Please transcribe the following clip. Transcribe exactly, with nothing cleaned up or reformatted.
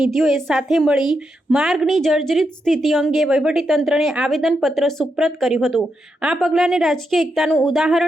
પ્રતિનિધિઓએ સાથે મળી માર્ગની જર્જરિત સ્થિતિ અંગે વહીવટીતંત્રને આવેદનપત્ર સુપ્રત કર્યું હતું. આ પગલાંને રાજકીય એકતાનું ઉદાહરણ.